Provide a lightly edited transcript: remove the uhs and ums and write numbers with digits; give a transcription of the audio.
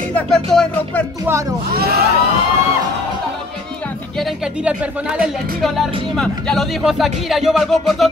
Experto en romper tu aro. Lo que digan, si quieren que tire personales, les tiro la rima. Ya lo dijo Shakira, yo valgo por dos.